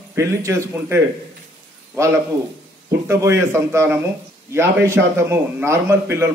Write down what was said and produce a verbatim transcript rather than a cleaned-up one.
పెళ్లి చేసుకుంటే వాళ్లకు పుట్టబోయే సంతానము యాభై శాతము నార్మల్ పిల్లలు.